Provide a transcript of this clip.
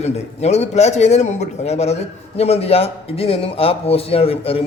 നമ്മളിത് പ്ലേ ചെയ്യുന്നതിന് മുമ്പ് കേട്ടോ ഞാൻ പറഞ്ഞത്. നമ്മൾ എന്ത് ചെയ്യുക, ഇതിൽ നിന്നും ആ പോസ്റ്റ് ഞാൻ റിമൂവ്.